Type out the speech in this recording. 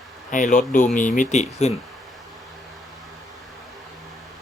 ให้รถดูมีมิติขึ้น